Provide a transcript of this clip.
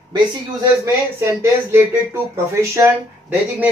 Basic uses में sentence related to profession, designation.